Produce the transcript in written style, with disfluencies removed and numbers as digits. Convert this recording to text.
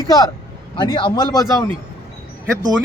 अधिकार आणि अंमलबजावणी हे दोन्ही.